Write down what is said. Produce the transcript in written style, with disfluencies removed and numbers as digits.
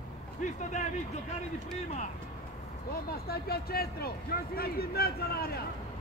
Visto David, giocare di prima! Bomba, stai più al centro! Stai più in mezzo all'area!